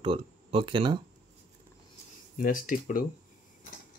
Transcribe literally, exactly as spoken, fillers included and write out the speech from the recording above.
Twelve. ఓకేనా? Next ఇప్పుడు.